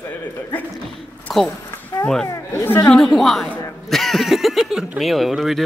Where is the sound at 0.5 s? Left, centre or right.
Left.